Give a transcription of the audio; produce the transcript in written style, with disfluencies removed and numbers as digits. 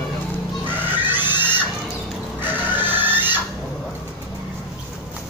(no speech)